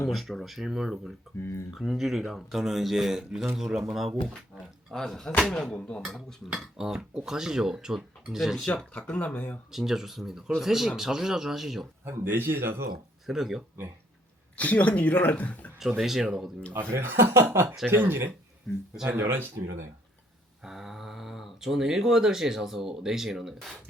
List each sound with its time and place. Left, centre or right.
0.1 s speech: centre
1.4 s speech: left
1.7 s speech: centre
6.5 s speech: centre
8.8 s speech: centre
9.7 s speech: centre
12.0 s speech: right
13.2 s speech: centre
14.5 s speech: left
15.8 s speech: centre
16.9 s speech: right
20.7 s speech: centre